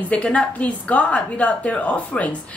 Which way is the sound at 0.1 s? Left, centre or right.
Centre.